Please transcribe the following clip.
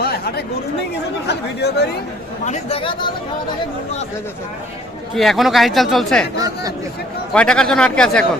হাটে গরু নেই, কিছু খালি ভিডিও করি, মানুষ দেখা তাহলে খাওয়া দেখে গরু আছে। কি এখনো কাহিচাল চলছে? কয় টাকার জন্য আটকে আছে এখন?